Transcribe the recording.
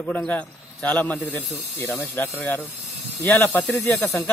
కూడా చాలా మందికి తెలుసు ఈ రమేష్ డాక్టర్ గారు. ఇవాళ పత్రిజీ యొక్క సంకల్ప.